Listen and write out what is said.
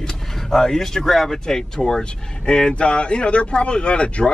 Used to gravitate towards, and you know, there are probably a lot of drug